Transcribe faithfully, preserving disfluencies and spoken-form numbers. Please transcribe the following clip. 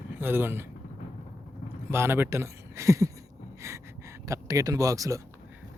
అదిగోండి, బాగానే పెట్టాను, కరెక్ట్గా పెట్టాను బాక్స్లో.